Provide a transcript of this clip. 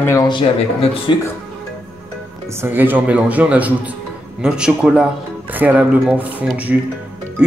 Mélanger avec notre sucre. Ces ingrédients mélangés, on ajoute notre chocolat préalablement fondu.